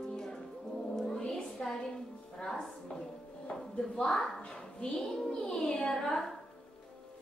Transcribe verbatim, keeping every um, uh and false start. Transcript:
Меркурий ставим. Раз, два, Венера.